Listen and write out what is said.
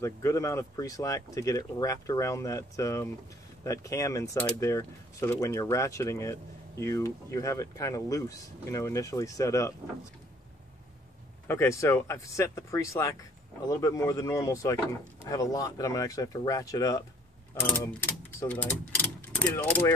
A good amount of pre-slack to get it wrapped around that cam inside there, so that when you're ratcheting it, you have it kind of loose, you know, initially set up. Okay, so I've set the pre-slack a little bit more than normal, so I can have a lot that I'm gonna actually have to ratchet up so that I get it all the way.